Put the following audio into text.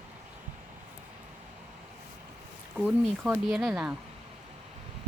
กูดมีข้อดีอะไรล่าว